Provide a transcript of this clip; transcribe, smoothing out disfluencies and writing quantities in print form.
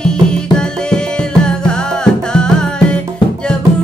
गले लगाता है। जब।